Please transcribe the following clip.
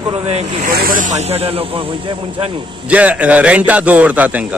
करूं जाय की गोडे गोडे 5 लोक खंयच्या मनशांनी जे रेंटा दवरता तांकां.